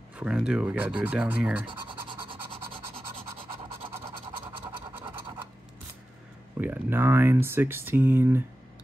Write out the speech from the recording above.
If we're going to do it, we got to do it down here. We got 9, 16,